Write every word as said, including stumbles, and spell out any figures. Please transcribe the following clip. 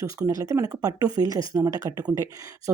చూసుకున్నట్లయితే మనకు పట్టు ఫీల్ తెస్తుంది అనమాట కట్టుకుంటే. సో.